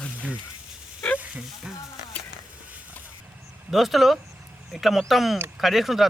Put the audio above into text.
దోస్తులు ఇట్లా మొత్తం కట్ చేసుకున్న తర్వాత.